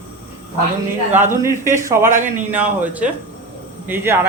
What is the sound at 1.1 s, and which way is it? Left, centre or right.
Speech, centre.